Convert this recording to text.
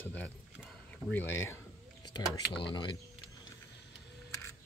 To that relay starter solenoid.